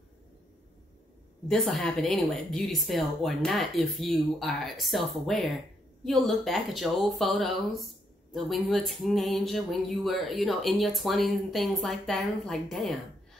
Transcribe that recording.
This will happen anyway, beauty spell or not, if you are self-aware, you'll look back at your old photos when you were a teenager, when you were, you know, in your 20s and things like that. And it's like, damn,